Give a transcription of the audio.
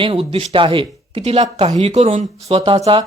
उद्दिष्ट आहे की तिला काही करून स्वतःचा.